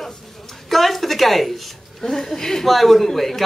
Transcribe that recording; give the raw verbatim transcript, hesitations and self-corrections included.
Guys for the gays. Why wouldn't we?